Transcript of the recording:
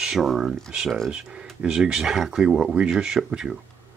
CERN says is exactly what we just showed you.